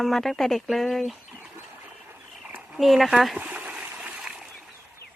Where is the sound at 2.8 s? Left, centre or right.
Centre.